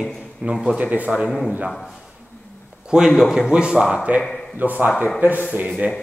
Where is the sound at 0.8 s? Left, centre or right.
Right.